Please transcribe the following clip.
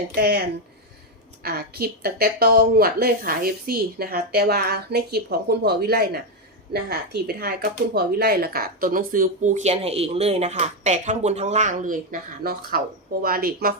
แต่ คลิปตั้งแต่ต่องวดเลยค่ะ FC นะคะ แต่ว่าในคลิปของคุณพ่อวิไลน่ะนะคะ ที่ไปถ่ายกับคุณพ่อวิไลแล้วก็ตัวหนังสือปู่เขียนให้เองเลยนะคะ แตกทั้งบนทั้งล่างเลยนะคะเนาะ เข้า เพราะว่าเลขมา